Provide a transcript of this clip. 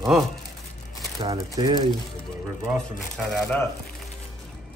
Oh, I'm trying to tell you, but Rick Ross gonna tear that up.